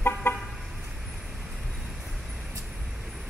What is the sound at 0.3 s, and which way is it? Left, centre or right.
Vehicle, left.